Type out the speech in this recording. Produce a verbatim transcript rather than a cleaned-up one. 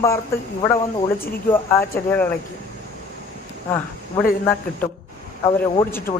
പാർത്ത് ഇവിടെ വന്ന് ഒളിച്ചിരിക്കുക ആ ചെടിയുടെ ഇടയ്ക്ക്. ആ, ഇവിടെ ഇരുന്നാൽ കിട്ടും. അവരെ ഓടിച്ചിട്ട്.